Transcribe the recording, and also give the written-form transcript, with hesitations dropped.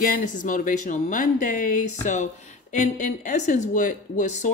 Again, this is Motivational Monday. So in essence, what